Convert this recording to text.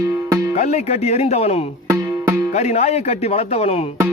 கல்லை கட்டி எறிந்தவனும் கரி நாயை கட்டி வளர்த்தவனும்.